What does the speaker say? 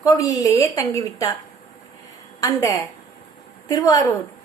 கோவிலிலேயே தங்கிவிட்டார். அந்த திருவாரூர்.